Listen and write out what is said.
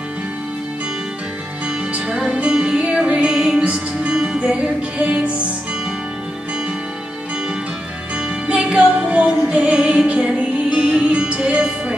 Return the earrings to their case. Makeup won't make any difference.